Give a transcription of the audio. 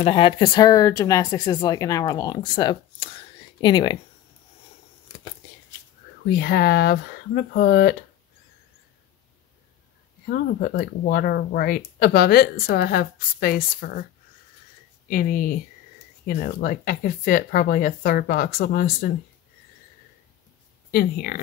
That I had, because her gymnastics is like an hour long. So anyway, we have, I'm going to put, I kind of put like water right above it, so I have space for any, you know, like I could fit probably a third box almost in here.